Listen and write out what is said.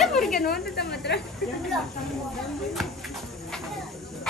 Porque no te estamos atrás.